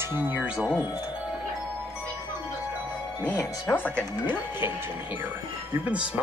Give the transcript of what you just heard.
Years old. Man, it smells like a newt cage in here. You've been smelling.